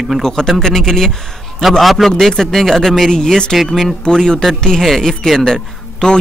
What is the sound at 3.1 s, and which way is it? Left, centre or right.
Speech, centre.